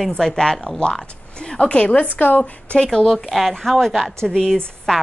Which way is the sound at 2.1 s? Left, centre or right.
Left.